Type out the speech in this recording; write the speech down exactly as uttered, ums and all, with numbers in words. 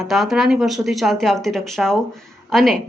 તાંતણાની વર્ષોથી ચાલતી આવતી રક્ષાઓ અને.